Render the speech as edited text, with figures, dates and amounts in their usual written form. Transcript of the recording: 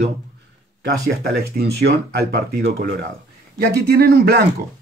Casi hasta la extinción al Partido Colorado. Y aquí tienen un blanco.